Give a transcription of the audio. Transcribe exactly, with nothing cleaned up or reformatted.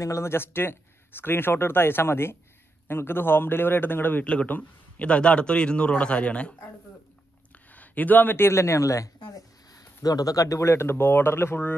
നിങ്ങളൊന്ന് just screenshot എടുത്ത് അയച്ചാൽ മതി. നിങ്ങൾക്കിത് ഹോം ഡെലിവറി ആയിട്ട് നിങ്ങളുടെ വീട്ടിൽ കിട്ടും. ഇതാ ഇത് അടുത്തൊരു ഇരുന്നൂറ് രൂപയുടെ സാരിയാണ്. അടുത്തത്. ഇതും ആ മെറ്റീരിയൽ തന്നെയാണല്ലേ? അതെ. ഇത് കണ്ടോ, ഇതൊക്കെ അടിപൊളിയായിട്ടുണ്ട്. ബോർഡറിൽ ഫുൾ.